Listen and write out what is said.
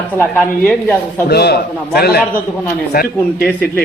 అసలు కానీ ఏం చేస్తా, చదువుకున్నా, మొన్న సరేలే. చదువుకున్నా నేను. పెట్టుకుంటే సెటిల్.